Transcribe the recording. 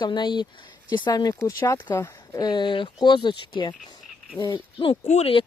В неї ті самі курчатка, козочки, ну, кури.